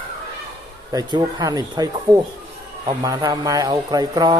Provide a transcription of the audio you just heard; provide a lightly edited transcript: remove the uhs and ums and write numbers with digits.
ដែលជួបហានិភ័យខ្ពស់ អមថាម៉ែឪក្រីក្រ។